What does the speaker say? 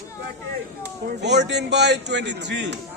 14 by 23.